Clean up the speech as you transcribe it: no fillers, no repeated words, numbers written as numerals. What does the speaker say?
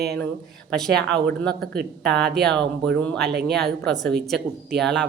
പക്ഷേ അവിടുന്നൊക്കെ കിട്ടാതെ ആവുമ്പോഴും അല്ലെങ്കിൽ അത് പ്രസവിച്ച കുട്ടികൾ.